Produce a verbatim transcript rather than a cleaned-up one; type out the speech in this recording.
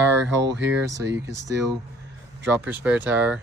Tire hole here, so you can still drop your spare tire.